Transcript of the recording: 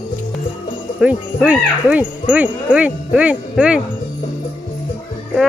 เฮ้ยเฮ้ยเฮ้ยเฮ้ยเฮ้ยเฮ้ยเฮ้ย